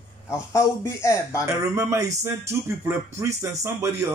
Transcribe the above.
Ɔhaw bi ɛɛba no. And remember, he sent two people, a priest and somebody else.